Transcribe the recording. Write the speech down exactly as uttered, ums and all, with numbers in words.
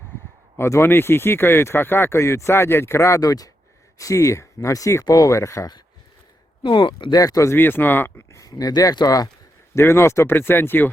От вони хіхікають, хахакають, садять, крадуть. Всі, на всіх поверхах. Ну, дехто, звісно, не дехто, а дев'яносто відсотків.